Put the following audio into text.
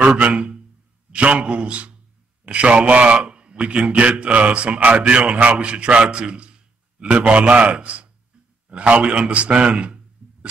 Urban jungles, inshallah, we can get some idea on how we should try to live our lives and how we understand.